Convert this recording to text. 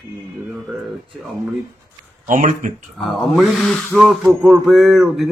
যোজনাটা হচ্ছে অমৃত অমৃত মিত্র। অমৃত মিত্র প্রকল্পের অধীনে।